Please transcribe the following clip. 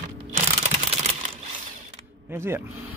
That's it.